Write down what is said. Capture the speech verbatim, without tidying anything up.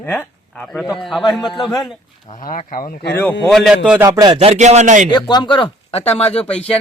હે, આપણે તો ખાવા મતલબ હે ને. હા, ખાવાનું. એ રહ્યો હો લેતો હોય તો આપણે હજાર કહેવાના ને. એક કામ કરો, અત્યારે મારા જો પૈસા.